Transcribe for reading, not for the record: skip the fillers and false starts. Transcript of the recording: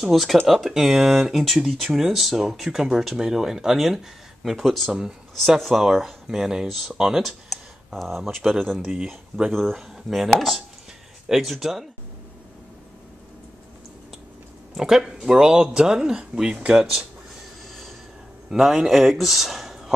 Vegetables cut up and into the tuna, so cucumber, tomato, and onion. I'm going to put some safflower mayonnaise on it, much better than the regular mayonnaise. Eggs are done. Okay, we're all done. We've got 9 eggs.